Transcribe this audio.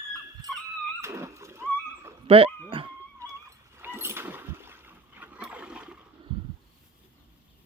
เป๊ะ